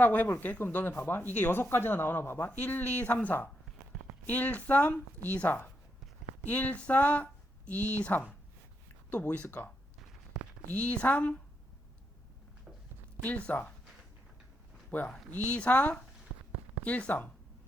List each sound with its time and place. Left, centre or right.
0.0 s a woman's voice: left
10.3 s a sound: centre
10.7 s a woman's voice: left
13.2 s a woman's voice: left
14.8 s a woman's voice: left
16.3 s a sound: centre
16.8 s a woman's voice: left